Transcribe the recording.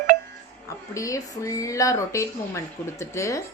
அப்படியே ஃபுல்லாக rotate moment கொடுத்துட்டு.